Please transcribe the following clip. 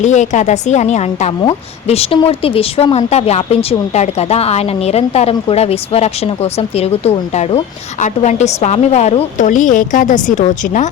ఏకాదశి అని అంటాము. విష్ణుమూర్తి విశ్వమంతా వ్యాపించి ఉంటాడు కదా, ఆయన నిరంతరం కూడా విశ్వరక్షణ కోసం తిరుగుతూ ఉంటాడు. అటువంటి స్వామివారు తొలి ఏకాదశి రోజున